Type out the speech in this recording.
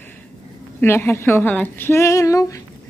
Minha cachorra latindo.